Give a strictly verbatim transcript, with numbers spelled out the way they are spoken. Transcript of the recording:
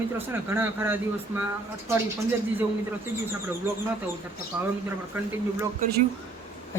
મિત્રો છે ને ઘણા ખરા દિવસમાં અઠવાડિયું પંદર દિવસ જેવું મિત્રો થઈ ગયું છે, આપણે બ્લોગ નહોતા ઉતારતા, પણ હવે મિત્રો આપણે કન્ટિન્યુ બ્લોગ કરીશું.